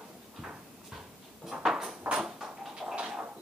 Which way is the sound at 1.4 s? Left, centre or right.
Centre.